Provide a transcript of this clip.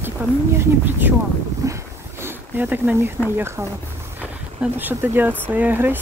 Типа, ну они же ни при чем. Я так на них наехала. Надо что-то делать своей агрессией.